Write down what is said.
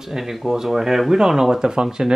And it goes over here. We don't know what the function